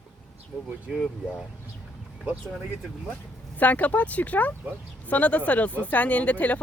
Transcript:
Babacığım ya. Bak sana ne getirdim bak. Sen kapat Şükran. Bak. Sana da sarılsın. Bak, Sen elinde telefon.